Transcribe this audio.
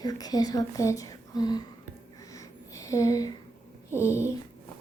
이렇게 해서 빼주고 1, 2.